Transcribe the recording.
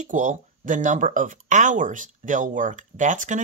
Equal the number of hours they'll work. That's going